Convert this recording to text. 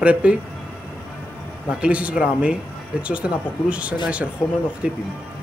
Πρέπει να κλείσεις γραμμή έτσι ώστε να αποκρούσεις ένα εισερχόμενο χτύπημα.